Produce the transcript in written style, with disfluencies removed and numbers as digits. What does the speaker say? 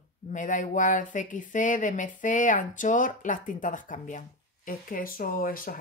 Me da igual CXC, DMC, Anchor, las tintadas cambian. Es que eso es.